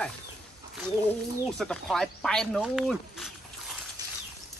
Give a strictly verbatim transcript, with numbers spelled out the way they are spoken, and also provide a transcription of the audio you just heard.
អូសិតតែផ្លែប៉ែនអូយ។